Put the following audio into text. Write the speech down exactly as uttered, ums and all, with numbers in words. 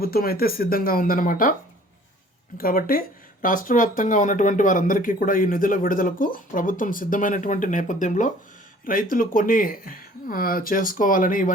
ప్రభుత్వం అయితే సిద్ధంగా ఉందన్నమాట. కాబట్టి రాష్ట్ర వ్యాప్తంగా ఉన్నటువంటి వారందరికీ కూడా ఈ నిధుల విడుదలకు ప్రభుత్వం సిద్ధమైనటువంటి నేపథ్యంలో రైతులు కొన్ని చేసుకోవాలని.